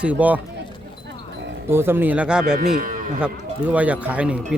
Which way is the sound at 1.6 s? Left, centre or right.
Centre.